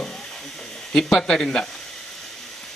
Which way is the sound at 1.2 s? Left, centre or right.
Centre.